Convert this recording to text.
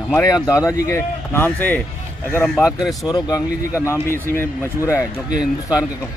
हमारे यहाँ दादाजी के नाम से अगर हम बात करें, सौरव गांगुली जी का नाम भी इसी में मशहूर है, जो कि हिंदुस्तान के।